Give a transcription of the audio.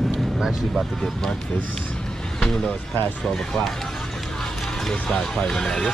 I'm actually about to get breakfast, even though it's past 12 o'clock. This guy's probably gonna be like,